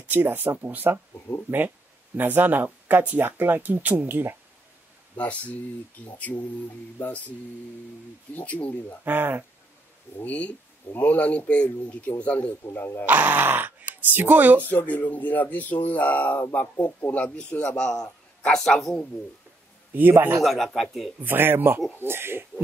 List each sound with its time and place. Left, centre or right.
0.0 s speech: right
2.1 s speech: right
5.1 s speech: left
6.3 s a man's voice: centre
8.4 s speech: left
9.0 s speech: right
10.2 s speech: left
12.7 s speech: left
13.0 s speech: right
14.6 s a man's voice: left; by 18.9 s centre
19.9 s speech: right
20.4 s speech: centre
21.2 s speech: right